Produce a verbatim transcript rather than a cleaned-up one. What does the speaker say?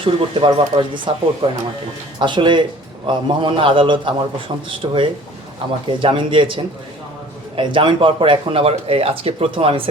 শুরু করতে পারবো আপনারা যদি সাপোর্ট করেন আমাকে। আসলে মহামান্য আদালত আমার উপর সন্তুষ্ট হয়ে আমাকে জামিন দিয়েছেন। জামিন পাওয়ার পর এখন আবার আজকে প্রথম আমি।